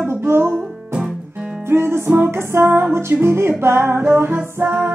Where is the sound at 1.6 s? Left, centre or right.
Right.